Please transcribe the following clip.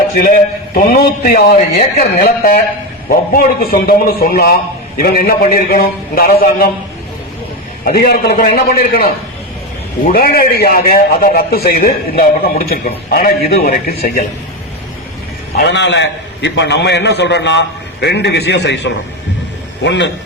ஆட்சியில 96 ஏக்கர் நிலத்தை வக்போர்டுக்கு சொந்தம்னு சொன்னா இவங்க என்ன பண்ணிருக்கணும்? இந்த அரசாங்கம் அதிகாரத்தில் இருக்கிற என்ன பண்ணிருக்கணும்? உடனடியாக அதை ரத்து செய்து இந்த பக்கம் முடிச்சிருக்கணும். ஆனா இது வரைக்கும் செய்யல. அதனால இப்ப நம்ம என்ன சொல்றோம்னா ரெண்டு விஷயம் செய்ய சொல்றோம். ஒண்ணு,